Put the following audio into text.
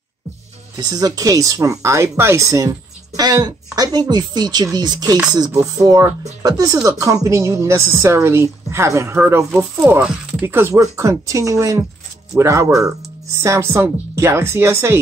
This is a case from iBaison, and I think we featured these cases before, but this is a company you necessarily haven't heard of before because we're continuing with our Samsung Galaxy S8.